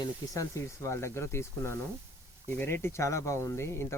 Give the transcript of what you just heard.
నేను కిసాన్ సీడ్స్ వాళ్ళ దగ్గర తీసుకున్నాను. ఈ వెరైటీ చాలా బాగుంది. ఇంత.